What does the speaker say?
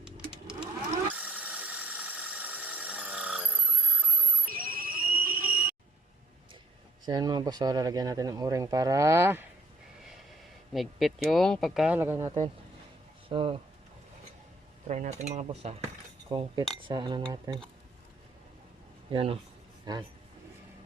So yan mga boss, oh, lalagyan natin ng o-ring para maigpit yung pagkalagay natin. So try natin mga boss ha, kung fit sa ano natin. Yan o. Yan.